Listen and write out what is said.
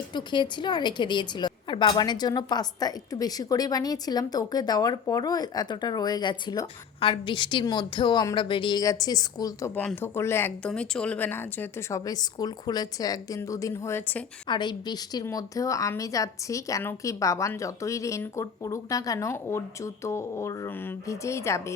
একটু খেয়েছিল আর রেখে দিয়েছিল। আর বাবানের জন্য পাস্তা একটু বেশি করেই বানিয়েছিলাম, তো ওকে দেওয়ার পরও এতটা রয়ে গেছিলো। আর বৃষ্টির মধ্যেও আমরা বেরিয়ে গেছি, স্কুল তো বন্ধ করলে একদমই চলবে না, যেহেতু সবে স্কুল খুলেছে, একদিন দুদিন হয়েছে। আর এই বৃষ্টির মধ্যেও আমি যাচ্ছি, কেন কি বাবান যতই রেইনকোট পরুক না কেন ওর জুতো ওর ভিজেই যাবে।